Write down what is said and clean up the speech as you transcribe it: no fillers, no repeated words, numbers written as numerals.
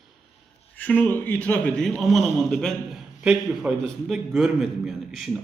Şunu itiraf edeyim, aman aman da ben pek bir faydasını da görmedim yani işin.